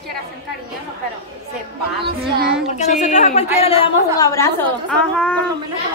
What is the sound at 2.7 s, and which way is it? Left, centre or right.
A woman's voice, left.